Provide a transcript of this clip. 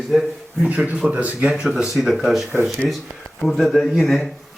Bir çocuk odası, genç odasıyla karşı karşıyayız. Burada da yine